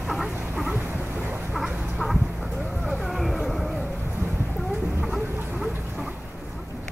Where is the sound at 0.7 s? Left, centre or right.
Right.